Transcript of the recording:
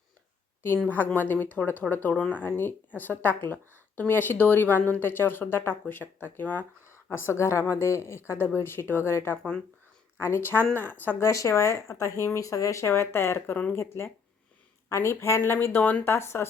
3 भागमध्ये मी थोडं थोडं तोडून आणि असं टाकलं. तुम्ही अशी दोरी बांधून त्याच्यावरसुद्धा टाकू शकता किंवा असं घरामध्ये एखादं बेडशीट वगैरे टाकून. आणि छान सगळ्या शेवया, आता हे मी सगळ्या शेवया तयार करून घेतल्या आणि फॅनला मी 2 तास.